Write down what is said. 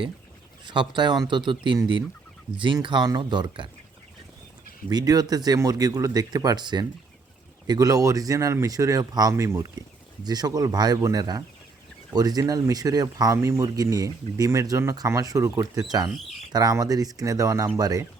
সপ্তাহে অন্তত 3 দিন জিঙ্ক খাওয়ানো দরকার। ভিডিওতে যে মুরগিগুলো দেখতে পাচ্ছেন এগুলো অরিজিনাল মিশরীয় ফাওমি মুরগি। যে সকল ভাই বোনেরা অরিজিনাল মিশরীয় ফাওমি মুরগি নিয়ে ডিমের জন্য খামার শুরু করতে চান, তারা আমাদের স্ক্রিনে দেওয়া নাম্বারে।